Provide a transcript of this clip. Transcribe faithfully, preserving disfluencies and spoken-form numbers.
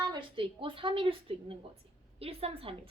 수도 있고 삼 일일 수도 있는 거지. 일, 삼, 삼 일.